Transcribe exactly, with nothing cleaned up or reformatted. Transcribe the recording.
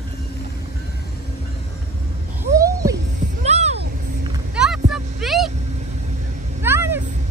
Holy smokes! That's a big... That is...